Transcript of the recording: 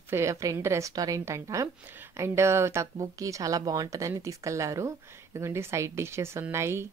Friend restaurant అంట. And తక్బుక్కి చాలా బాగుంటుందని తీసుకెళ్లారు. ఇదిగోండి సైడ్ డిషెస్ ఉన్నాయి.